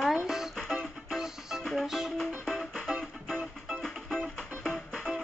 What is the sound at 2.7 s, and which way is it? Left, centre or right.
Music, right.